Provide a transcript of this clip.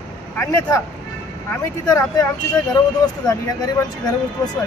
अन्यथा आम्ही तिथं राहतोय, आमची जर घरं उद्ध्वस्त झाली, या गरिबांची घरं उद्ध्वस्त झाली.